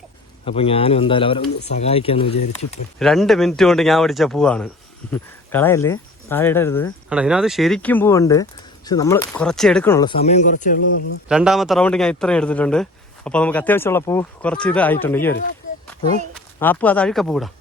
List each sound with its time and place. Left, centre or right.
0.4 s speech: centre
3.0 s a man's voice: centre; by 10.8 s left
11.3 s a man's voice: centre
16.6 s a man's voice: centre